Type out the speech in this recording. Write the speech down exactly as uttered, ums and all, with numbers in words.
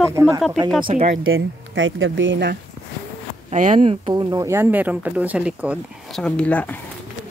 Ako magkape-kape. Sa garden, kahit gabi na. Ayan, puno. Yan, meron pa doon sa likod, sa kabila.